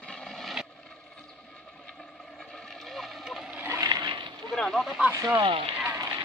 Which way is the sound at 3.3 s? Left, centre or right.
Centre.